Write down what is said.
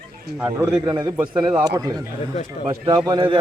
అడ్డ రోడ్డు దగ్గర అనేది బస్సు అనేది ఆపట్లేదు. బస్ స్టాప్ అనేది.